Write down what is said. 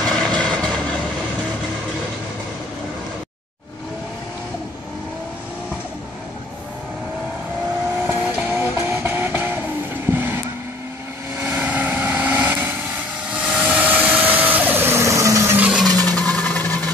(no speech)